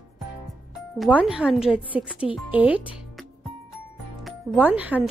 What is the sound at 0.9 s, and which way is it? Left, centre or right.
Speech, centre.